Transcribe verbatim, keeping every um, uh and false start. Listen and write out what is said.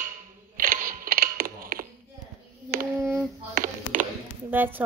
Mm, that's all.